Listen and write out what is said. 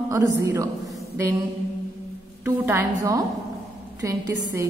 ஒரு 0. Then 2 times of 26.